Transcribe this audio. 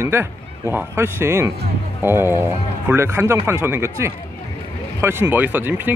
인데 와, 훨씬 블랙 한정판처럼 생겼지? 훨씬 멋있어진.